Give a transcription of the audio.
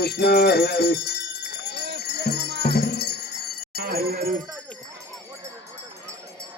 Krishna Hari Hari Hari Hari.